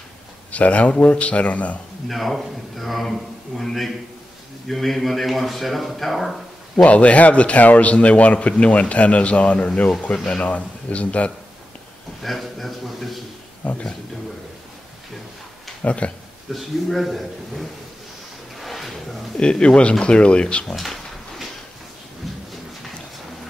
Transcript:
Is that how it works? I don't know. No, you mean when they want to set up a tower? Well, they have the towers and they want to put new antennas on or new equipment on. Isn't that? That's what this is, Okay. is to do with it. Yeah. Okay. This, you read that, didn't you? It wasn't clearly explained.